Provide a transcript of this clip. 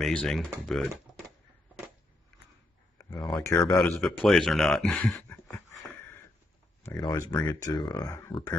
Amazing, but all I care about is if it plays or not. I can always bring it to a repair.